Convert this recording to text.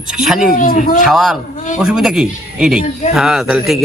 শালি সাওয়াল, অসুবিধা কি? এইটাই। হ্যাঁ, তাহলে ঠিক।